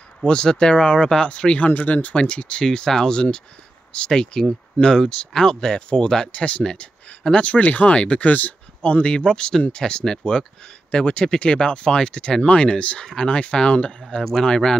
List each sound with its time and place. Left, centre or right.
0.2 s speech: left
1.7 s speech: left
2.1 s speech: left
2.6 s speech: centre
6.3 s speech: left
13.0 s speech: centre
14.2 s speech: centre